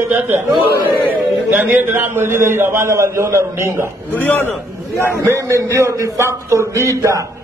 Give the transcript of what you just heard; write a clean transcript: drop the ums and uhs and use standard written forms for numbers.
Atia? Na niĩ ndĩramwĩrire ira wale waliona runinga. Tuliona. Mimi ndio de facto leader.